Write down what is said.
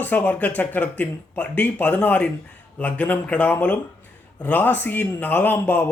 வர்க்க சக்கரத்தின் D16 லக்னம் கெடாமலும் ராசியின் 4ஆம் பாவம்.